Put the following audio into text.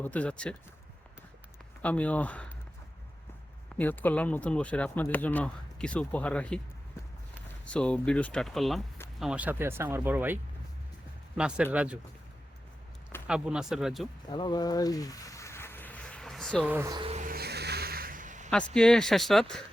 হতে যাচ্ছে। আমিও নিয়ত করলাম নতুন বছরে আপনাদের জন্য কিছু উপহার রাখি। So video start করলাম। আমার সাথে আছে আমার বড় ভাই নাসের রাজু, আবু নাসের রাজু। হ্যালো ভাই। সো আজকে শেষ রাত।